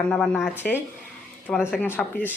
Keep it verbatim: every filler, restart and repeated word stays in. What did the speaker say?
রান্নাবান্না আছেই, তোমাদের সঙ্গে সব কিছু।